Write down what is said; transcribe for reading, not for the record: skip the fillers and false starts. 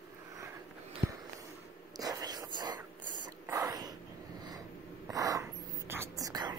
Ever since I um, just.